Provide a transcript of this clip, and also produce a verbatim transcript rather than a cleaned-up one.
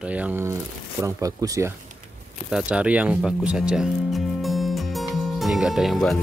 Ada yang kurang bagus ya. Kita cari yang bagus saja. Ini enggak ada yang bantu.